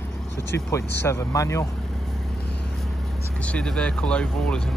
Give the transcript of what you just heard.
It's a 2.7 manual. As you can see, the vehicle overall is in